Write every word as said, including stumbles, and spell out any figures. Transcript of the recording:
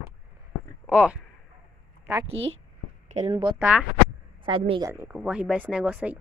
Ó, tá aqui, querendo botar. Sai do meio, galera, que eu vou arribar esse negócio aí.